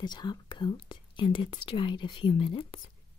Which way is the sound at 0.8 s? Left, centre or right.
Left.